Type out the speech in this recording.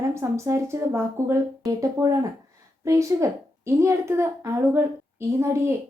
സംസാരിച്ച വാക്കുകൾ കേട്ടപ്പോഴാണ് പ്രേക്ഷകർ ഇനി അടുത്തത് ആളുകൾ ഈ നടിയെ.